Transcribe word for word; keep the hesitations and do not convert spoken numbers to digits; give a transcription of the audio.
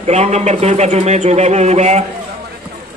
Ground number दो का जो मैच होगा वो होगा।